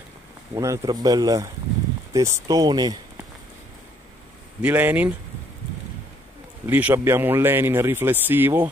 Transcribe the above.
Un altro bel testone di Lenin. Lì abbiamo un Lenin riflessivo.